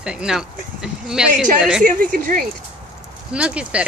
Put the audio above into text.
Like, no. Milk is better. Wait, try to see if he can drink. Milk is better.